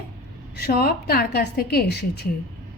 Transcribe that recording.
সব তার কাছ থেকে এসেছে।